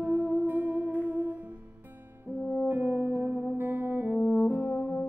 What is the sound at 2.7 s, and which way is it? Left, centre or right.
French horn, right.